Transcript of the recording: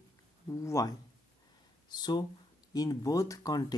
Y. So in both context.